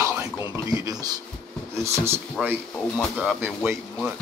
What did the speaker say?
Y'all ain't gonna believe this. This is right. Oh my God, I've been waiting months.